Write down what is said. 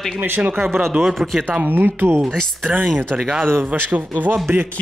Tem que mexer no carburador porque tá muito... Tá estranho, tá ligado? Eu acho que eu vou abrir aqui.